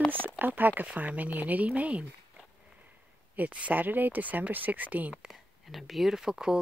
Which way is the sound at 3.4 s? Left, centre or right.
Right.